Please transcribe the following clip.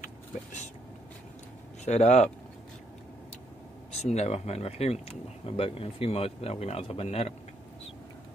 Best. Sedap. Bismillahirrahmanirrahim. Allahumma barik lana fi ma razaqtana wa qina azabannar.